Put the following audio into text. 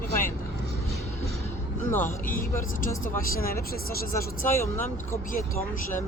Nie pamiętam. No i bardzo często właśnie najlepsze jest to, że zarzucają nam kobietom, że